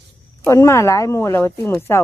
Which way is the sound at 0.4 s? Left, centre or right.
Centre.